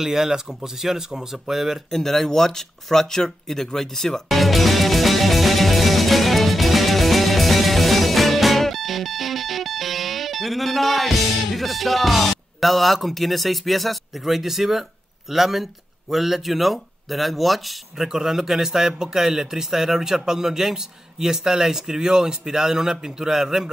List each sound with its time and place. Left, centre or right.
0.0 s speech: centre
1.9 s speech: centre
4.3 s music: centre
15.3 s speech: centre
17.9 s speech: centre